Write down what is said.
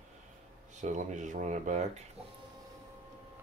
So let me just run it back.